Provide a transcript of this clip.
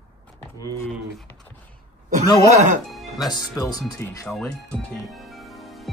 You know what? Let's spill some tea, shall we? Some tea.